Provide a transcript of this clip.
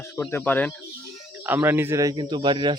করতে পারেন। আমরা নিজেরাই কিন্তু বাড়ির।